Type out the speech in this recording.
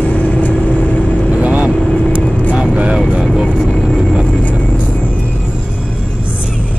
Ga mam? Mam ga, evo ga, dobil sem ga tudi dva, trikrat.